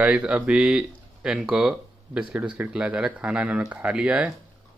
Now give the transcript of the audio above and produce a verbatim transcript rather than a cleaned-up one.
Guys अभी इनको biscuit विस्किट खिलाया जा रहा है, खाना इन्होंने खा लिया है।